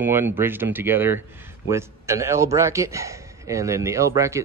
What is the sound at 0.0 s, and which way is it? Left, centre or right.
A man's voice, centre.